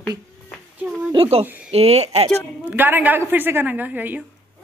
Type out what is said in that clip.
रुको, A H. गाना गा, फिर से गाना गा, गाइयो।